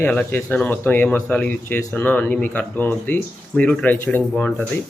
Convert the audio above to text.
ఎలా చేశానో, మొత్తం ఏ మసాలా యూజ్ చేశానో అన్నీ మీకు అర్థం అవుద్ది. మీరు ట్రై చేయడానికి బాగుంటుంది.